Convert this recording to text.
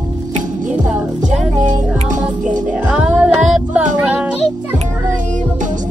You know, Jenny almost gave it all up for us. Never even pushed.